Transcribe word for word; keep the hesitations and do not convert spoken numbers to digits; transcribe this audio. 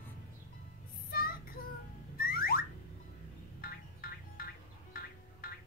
Circle.